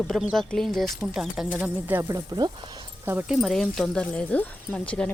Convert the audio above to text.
శుభ్రంగా క్లీన్ చేసుకుంటూ ఉంటాం కదా మిద్దె అప్పుడప్పుడు, కాబట్టి మరేం తొందర లేదు, మంచిగానే.